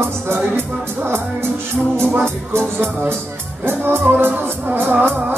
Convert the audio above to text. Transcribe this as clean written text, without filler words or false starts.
Stari riba tajnu čuva niko za nas ne mora da zna.